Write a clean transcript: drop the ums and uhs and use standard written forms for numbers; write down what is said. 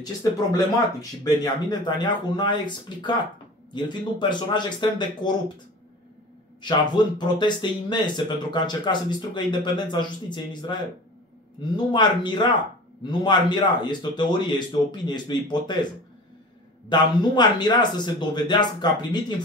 Deci este problematic și Benjamin Netanyahu n-a explicat. El fiind un personaj extrem de corupt și având proteste imense pentru că a încercat să distrugă independența justiției în Israel. Nu m-ar mira, nu m-ar mira, este o teorie, este o opinie, este o ipoteză. Dar nu m-ar mira să se dovedească că a primit